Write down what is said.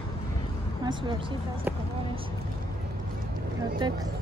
Más florcitas de colores. Protex.